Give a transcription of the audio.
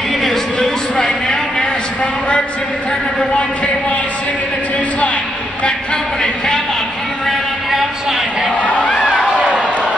Is loose right now. Maris Stromberg's in the turn number 1, KY sitting in the 2 slot. Got company, Calla coming around on the outside.